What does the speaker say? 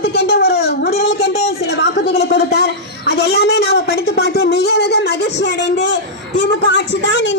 ஒரு ஊழியர்களுக்கென்று சில வாக்குறுதிகளை கொடுத்தார். அது எல்லாமே நாம படித்து பார்த்து மிக மிக மகிழ்ச்சி அடைந்து திமுக ஆட்சி தான்.